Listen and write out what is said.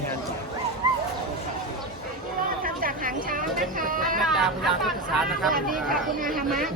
ทำจากหางช้างนะคะ แม่ตาพยาพุทธสารนะครับ สวัสดีค่ะคุณอาฮามะ